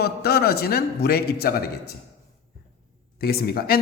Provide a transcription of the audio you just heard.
떨어지는 물의 입자가 되겠지. 되겠습니까?